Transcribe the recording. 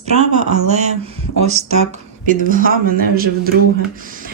Справа, але ось так підвела мене вже вдруге.